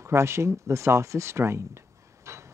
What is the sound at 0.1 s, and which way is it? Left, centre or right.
Speech, right.